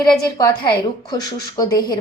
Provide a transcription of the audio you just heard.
কবিরাজের কথায় রুক্ষ শুষ্ক দেহের।